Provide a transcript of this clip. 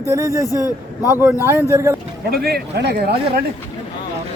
తెలియజేసి మాకు న్యాయం జరిగే. రండి.